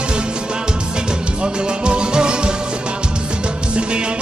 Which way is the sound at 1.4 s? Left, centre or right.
Right.